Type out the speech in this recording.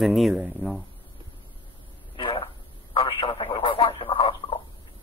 Neither, you know. Yeah. I'm just trying to think, like, why is he in the hospital?